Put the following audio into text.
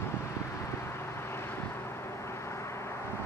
(no speech)